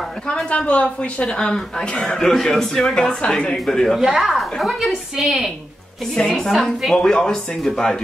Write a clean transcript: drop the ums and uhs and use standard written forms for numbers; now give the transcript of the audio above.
Comment down below if we should do a ghost hunting video. Yeah, I want you to sing. Can you sing something? Well, we always sing goodbye.